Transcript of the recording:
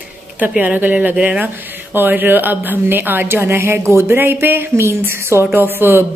इतना प्यारा कलर लग रहा है ना। और अब हमने आज जाना है गोद भराई पे, means sort of.